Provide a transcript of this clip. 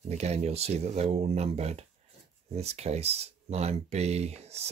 And again, you'll see that they're all numbered. In this case, 9B,